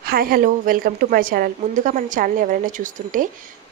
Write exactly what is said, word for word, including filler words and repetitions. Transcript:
Hi hello welcome to my channel. ముందుగా మన channel ఎవరైనా చూస్తుంటే.